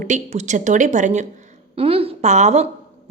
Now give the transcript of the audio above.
കുട്ടി പുച്ഛത്തോടെ പറഞ്ഞു. പാവം.